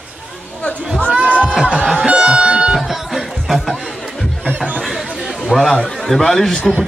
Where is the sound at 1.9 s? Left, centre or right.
Centre.